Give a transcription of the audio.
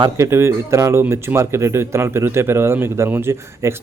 Market విత్తనాలు, మిర్చి market rate విత్తనాలు పెరిగితే పెరగదా మీకు దాని గురించి.